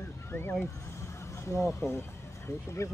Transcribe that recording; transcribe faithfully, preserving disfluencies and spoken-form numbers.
The white snorkel. It isn't.